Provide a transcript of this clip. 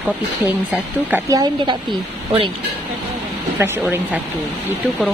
Kopi pink satu. Kak Ti, air dia Kak Ti. Orange. Fresh orange satu. Itu.